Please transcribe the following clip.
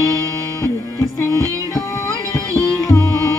रुत संगड़ोनी हो।